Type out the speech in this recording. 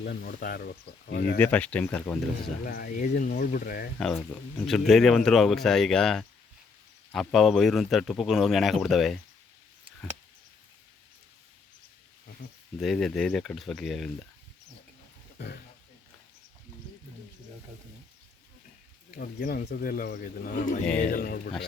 ಎಲ್ಲ ನೋಡ್ತಾ ಇರಬೇಕು. ಇದೇ ಫಸ್ಟ್ ಟೈಮ್ ಕರ್ಕೊಂಬಂದಿರೋದು ಸರ್. ಅಲ್ಲ, ಆ ಏಜನ್ನು ನೋಡ್ಬಿಟ್ರೆ. ಹೌದು, ಒಂಚೂರು ಧೈರ್ಯವಂತರು ಆಗ್ಬೇಕು ಸರ್. ಈಗ ಅಪ್ಪ ಬೈರು ಅಂತ ಟುಪುಕೊಂಡು ಹೋಗಿ ನೆನೆ ಹಾಕ್ಬಿಡ್ತವೆ. ಧೈರ್ಯ ಧೈರ್ಯ ಕಟ್ಟಿಸ್ಬೇಕು ಈಗಿಂದ. ಅವ್ರಿಗೇನೋ ಅನ್ಸೋದೇ ಇಲ್ಲ ಅವಾಗ ಇದನ್ನ ಏಜಲ್ಲಿ ನೋಡ್ಬಿಟ್ರೆ.